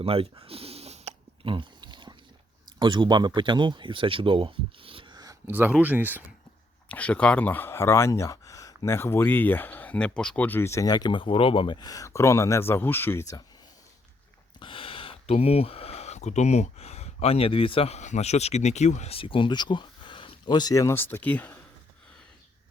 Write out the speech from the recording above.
Навіть ось губами потягнув, і все чудово. Загруженість шикарна, рання, не хворіє, не пошкоджується ніякими хворобами, крона не загущується. Тому, а ні, дивіться, насчет шкідників, секундочку. Ось є в нас такі.